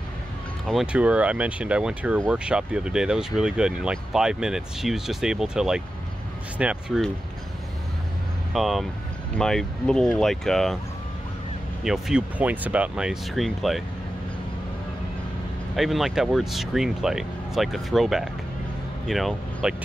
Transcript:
I mentioned I went to her workshop the other day. That was really good. In like 5 minutes, she was just able to like snap through my little like, few points about my screenplay. I even like that word screenplay. It's like a throwback, like.